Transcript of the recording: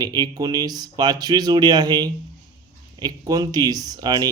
19. पाचवी जोडी आहे 29 आणि.